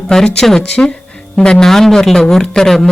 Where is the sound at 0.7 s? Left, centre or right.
Left.